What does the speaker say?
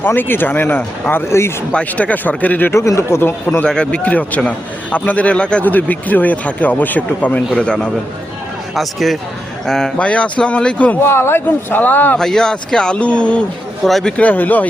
অনেকেই জানে না। আর এই 22 টাকা সরকারি রেটও কিন্তু কোনো কোনো জায়গায় বিক্রি হচ্ছে না। আপনাদের এলাকায় যদি বিক্রি হয়ে থাকে অবশ্যই একটু কমেন্ট করে জানাবেন। আজকে ভাইয়া আসসালামু আলাইকুম। ওয়ালাইকুম সালাম। ভাইয়া আজকে আলু ক্রয় বিক্রয় হইলো?